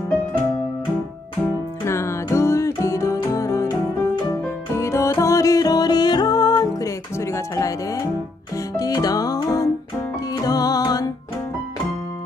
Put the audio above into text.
하나 둘 디더더러리런 디더더리러리런. 그래, 그 소리가 잘 나야 돼. 디던 디던.